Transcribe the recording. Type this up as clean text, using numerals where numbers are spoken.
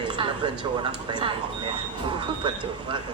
ลำเพลินโชว์นะไป ใช่ เนี่ยเปิดโชว์มาก.